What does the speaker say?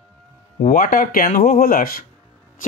Water convolvulus.